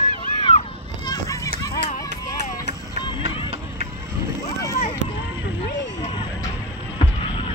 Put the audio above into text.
Oh, I'm scared.